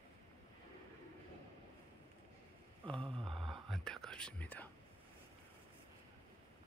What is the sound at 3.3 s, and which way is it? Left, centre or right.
Whispering, centre.